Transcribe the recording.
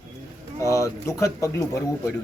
દુઃખદ પગલું ભરવું પડ્યું.